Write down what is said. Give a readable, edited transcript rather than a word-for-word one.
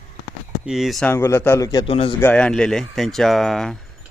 ही सांगोला तालुक्यातूनच गाय आणलेले आहे त्यांच्या.